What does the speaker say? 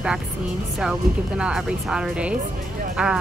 Vaccine, so we give them out every Saturdays.